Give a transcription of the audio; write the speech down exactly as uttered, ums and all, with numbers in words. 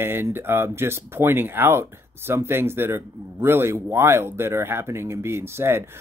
And um, just pointing out some things that are really wild that are happening and being said.